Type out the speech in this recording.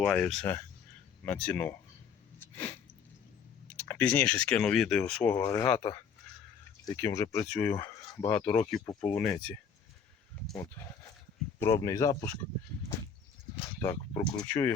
Впливає все на ціну. Пізніше скину відео свого агрегата, яким вже працюю багато років по полуниці. От, пробний запуск. Так, прокручу.